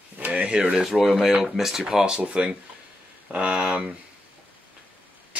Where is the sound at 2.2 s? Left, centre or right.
Right.